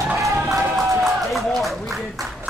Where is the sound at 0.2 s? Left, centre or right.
Right.